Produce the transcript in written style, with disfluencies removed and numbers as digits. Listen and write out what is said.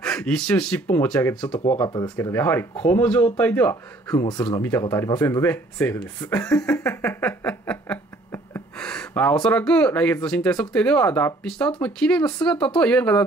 一瞬尻尾持ち上げてちょっと怖かったですけれど、やはりこの状態では糞をするのを見たことありませんので、セーフです。まあ、おそらく来月の身体測定では脱皮した後の綺麗な姿とは言えんかな。